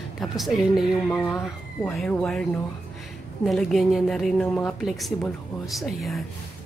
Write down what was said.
Tapos ayun na yung mga wire-wire, no. Nalagyan niya na rin ng mga flexible hose. Ayan.